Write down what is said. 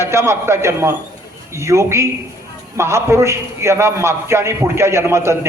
त्याच्या मागचा जन्म, योगी महापुरुष यांना मागच्या आणि पुढच्या जन्माचं ज्ञान.